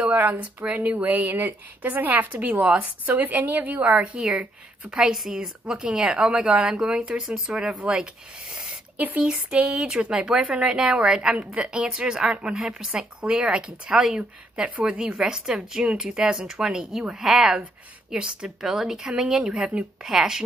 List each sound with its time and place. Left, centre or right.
0.7 s a woman's voice: right
3.9 s speech: right
5.1 s speech: centre
5.4 s speech: centre
8.9 s speech: right
9.2 s speech: centre
12.5 s speech: centre
12.9 s speech: centre